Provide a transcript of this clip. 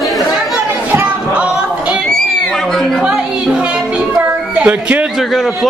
They're going to count off into playing happy birthday. The kids are going to play.